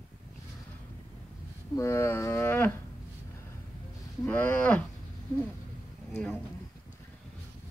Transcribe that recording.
No.